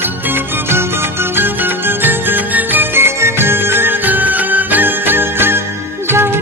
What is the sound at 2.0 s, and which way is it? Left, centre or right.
Music, right.